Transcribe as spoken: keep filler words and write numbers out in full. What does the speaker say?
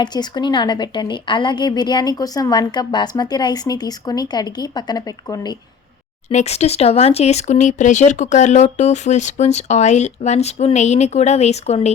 Add చేసుకుని నానబెట్టండి. అలాగే బిర్యానీ కోసం వన్ కప్ బాస్మతి రైస్ని తీసుకుని కడిగి పక్కన పెట్టుకోండి. Next stove on చేసుకుని ప్రెషర్ కుక్కర్లో two full spoons oil, one spoon నెయ్యిని కూడా వేసుకోండి.